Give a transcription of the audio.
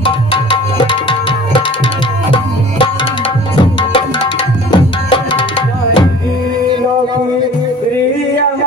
(no speech)